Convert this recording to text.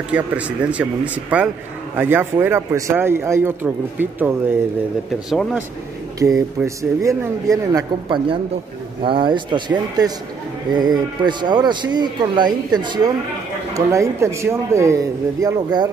Aquí a Presidencia Municipal. Allá afuera pues hay otro grupito de personas que pues vienen acompañando a estas gentes, pues ahora sí con la intención de dialogar.